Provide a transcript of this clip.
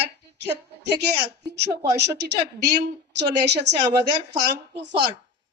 ক্ষেত থেকে 365টা ডিম চলে এসেছে আমাদের farm two fork.